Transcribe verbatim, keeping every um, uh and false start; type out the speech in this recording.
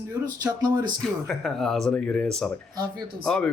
Diyoruz. Çatlama riski var. Ağzına yüreğine sağlık. Afiyet olsun. Abi.